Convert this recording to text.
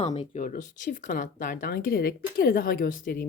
Devam ediyoruz. Çift kanatlardan girerek bir kere daha göstereyim.